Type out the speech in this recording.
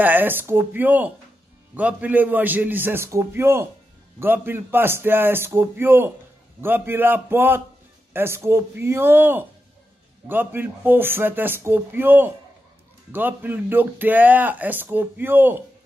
Escorpion, gen pil evanjelis escorpion, gen pil pastè escorpion, gen pil apot escorpion, gen pil pwofèt escorpion, gen pil doktè escorpion.